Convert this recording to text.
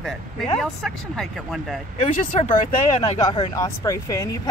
Maybe I'll section hike it one day. It was just her birthday and I got her an Osprey fanny pack.